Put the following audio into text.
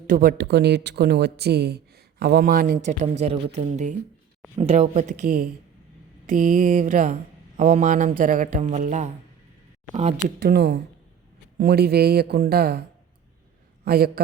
జుట్టు పట్టుకొని ఈడ్చుకొని వచ్చి అవమానించటం జరుగుతుంది. ద్రౌపదికి తీవ్ర అవమానం జరగటం వల్ల ఆ జుట్టును ముడి వేయకుండా ఆ యొక్క.